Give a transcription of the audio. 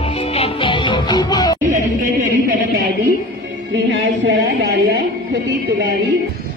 Let us get ready for the party. We have Swara Baria, Kriti Tiwari.